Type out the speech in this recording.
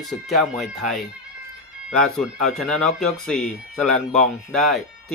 ศึกเจ้ามวยไทย ล่าสุดเอาชนะน็อกยก 4 สลันบองได้ท